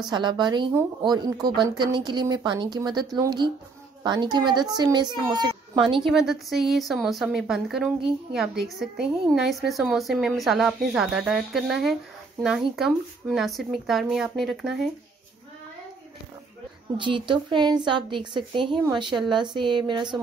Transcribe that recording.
मसाला भर रही हूँ और इनको बंद करने के लिए मैं पानी की मदद लूँगी। पानी की मदद से मैं समोसे पानी की मदद से ये समोसा मैं बंद करूँगी। ये आप देख सकते हैं, ना इसमें समोसे में मसाला आपने ज़्यादा ऐड करना है ना ही कम, मुनासिब मिकदार में आपने रखना है। जी तो फ्रेंड्स, आप देख सकते हैं माशाल्लाह से मेरा।